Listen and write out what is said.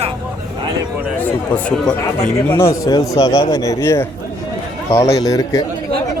Super super. இன்னும் sales ஆகாத நிறைய காளைகள் இருக்குது.